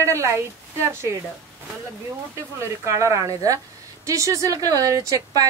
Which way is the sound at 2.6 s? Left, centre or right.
Right.